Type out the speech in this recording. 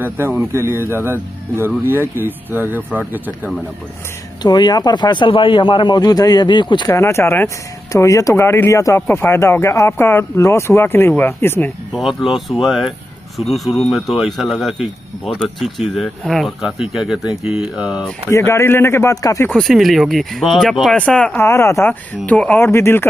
रहते हैं, उनके लिए ज़्यादा ज़रूरी है कि इस तरह के फ्रॉड के चक्कर में न पड़े। तो यहाँ पर फैसल भाई हमारे मौजूद हैं, ये भी कुछ कहना चाह रहे हैं। तो ये तो गाड़ी लिया तो आपको फ़ायदा हो गया, आपका लॉस हुआ कि नहीं हुआ इसमें? बहुत लॉस हुआ है। शुरू शुरू में तो ऐसा लगा कि बहुत अच्छी चीज़ है। हाँ। और काफ़ी क्या कहते हैं कि ये गाड़ी लेने के बाद काफ़ी खुशी मिली होगी। जब पैसा आ रहा था तो और भी दिल।